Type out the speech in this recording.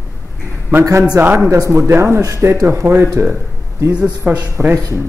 Man kann sagen, dass moderne Städte heute dieses Versprechen